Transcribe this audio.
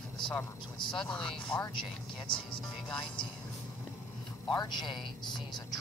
In the suburbs when suddenly RJ gets his big idea. RJ sees a